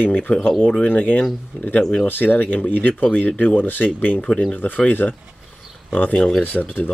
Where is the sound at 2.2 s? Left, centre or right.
Left.